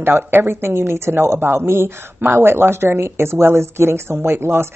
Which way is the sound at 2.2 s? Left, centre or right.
Right.